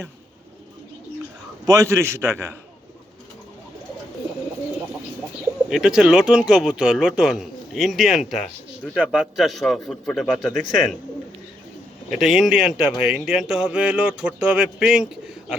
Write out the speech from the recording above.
3500 টাকা। এটা হচ্ছে লোটন কবুতর, লোটন ইন্ডিয়ানটা, দুইটা বাচ্চা সহ ফুটফুটে বাচ্চা দেখছেন। এটা ইন্ডিয়ানটা ভাই, ইন্ডিয়ানটা হবে হলো ঠোঁটটা হবে পিঙ্ক আর।